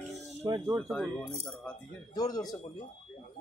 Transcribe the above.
थोड़ा जोर से बोलिए। करवा दिए। जोर जोर से बोलिए।